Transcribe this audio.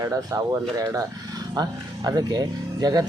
ಎರಡು, ಸಾವು ಅಂದರೆ ಎರಡು. ಅದಕ್ಕೆ ಜಗತ್ತು.